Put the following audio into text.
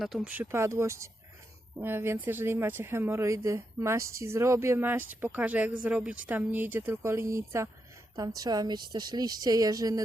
Na tą przypadłość. Więc jeżeli macie hemoroidy, maści, zrobię maść, pokażę, jak zrobić, tam nie idzie tylko linica, tam trzeba mieć też liście jeżyny.